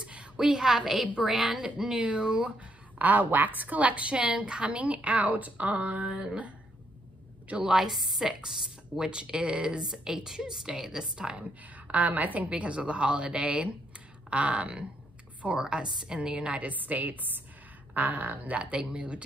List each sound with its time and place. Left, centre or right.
0.0 s a woman's voice: right
2.0 s speech: right
7.6 s speech: centre
7.9 s speech: centre
11.7 s a woman's voice: right
18.6 s speech: right